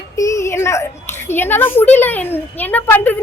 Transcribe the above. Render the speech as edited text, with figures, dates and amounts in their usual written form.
என்னால முடியல, என்ன பண்றது?